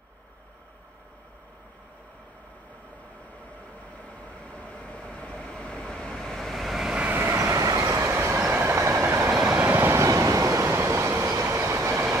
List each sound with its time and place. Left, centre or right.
4.0 s vehicle: centre
7.0 s vehicle: right
7.2 s train: right
8.0 s train: right
9.5 s train: right